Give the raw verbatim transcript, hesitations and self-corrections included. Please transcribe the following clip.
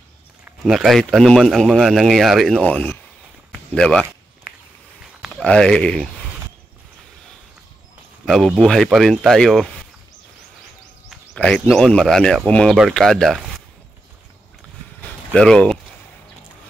Na kahit anuman ang mga nangyayari noon, di ba? Ay mabubuhay pa rin tayo. Kahit noon marami akong mga barkada. Pero